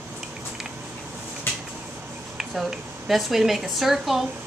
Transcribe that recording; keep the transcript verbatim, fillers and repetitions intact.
So best way to make a circle.